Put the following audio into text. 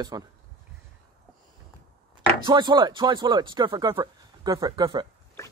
This one. Try and swallow it. Try and swallow it. Just go for it. Go for it. Go for it. Go for it.